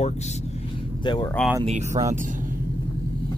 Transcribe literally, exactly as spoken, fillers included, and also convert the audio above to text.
Forks that were on the front.